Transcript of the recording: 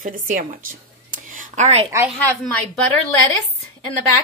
For the sandwich. All right, I have my butter lettuce in the back.